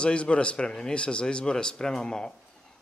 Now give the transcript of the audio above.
Za izbore spremni. Mi se za izbore spremamo.